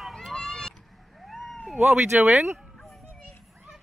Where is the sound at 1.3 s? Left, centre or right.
Centre.